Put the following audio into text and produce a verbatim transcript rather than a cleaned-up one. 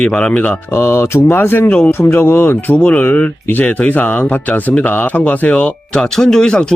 바랍니다. 어, 중만생종 품종은 주문을 이제 더 이상 받지 않습니다. 참고하세요. 자, 천주 이상 주